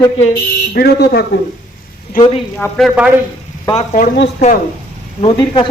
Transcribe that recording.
থেকে বিরত থাকুন। যদি আপনার বাড়ি বা কর্মস্থল নদীর কাছে।